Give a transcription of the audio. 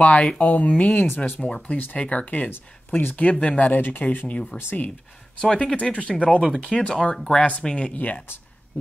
By all means, Miss Moore, please take our kids. Please give them that education you've received. So I think it's interesting that although the kids aren't grasping it yet,